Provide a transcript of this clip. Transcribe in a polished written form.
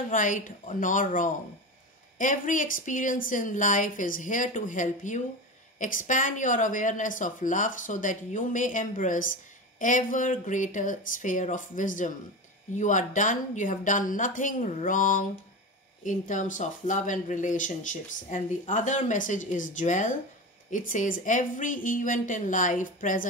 Right nor wrong. Every experience in life is here to help you expand your awareness of love so that you may embrace ever greater sphere of wisdom. You are done. You have done nothing wrong in terms of love and relationships. And the other message is jewel. It says every event in life present.